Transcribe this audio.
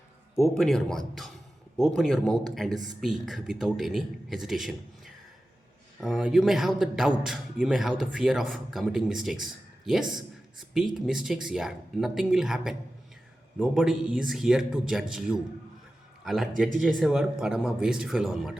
Open your mouth, open your mouth and speak without any hesitation. You may have the doubt, you may have the fear of committing mistakes. Yes, speak mistakes, yaar, nothing will happen. Nobody is here to judge you. అలా judge చేసేవారు పరమ waste fellow అనమాట.